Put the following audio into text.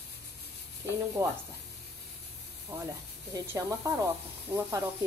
Quem não gosta? Olha, a gente ama farofa. Uma farofinha.